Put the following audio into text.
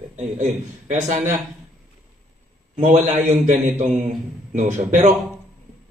Ayun. Kaya sana mawala yung ganitong notion. Pero